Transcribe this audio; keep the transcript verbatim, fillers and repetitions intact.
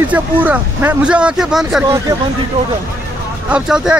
नीचे पूरा, मैं मुझे आंखें बंद करके आंखें बंद थी टोटल। अब चलते हैं।